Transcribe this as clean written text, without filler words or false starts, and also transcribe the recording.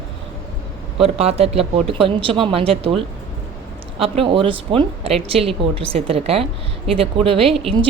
ஒரு பாத்திரத்தில் போட்டு கொஞ்சமாக மஞ்சத்தூள், அப்புறம் ஒரு spoon red chilli powder சேர்த்துருக்கேன். இதை கூடவே இஞ்சி.